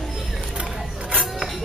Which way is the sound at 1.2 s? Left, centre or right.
Centre.